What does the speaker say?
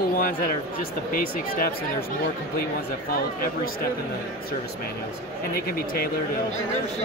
Ones that are just the basic steps, and there's more complete ones that follow every step in the service manuals, and they can be tailored. And